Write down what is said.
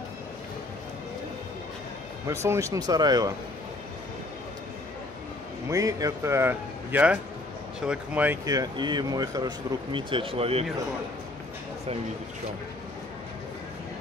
Мы в солнечном Сараево. Мы — это я, человек в майке, и мой хороший друг Митя, человек, Мирко. Сами видите в чем.